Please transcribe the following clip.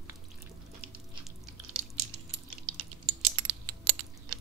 (no speech)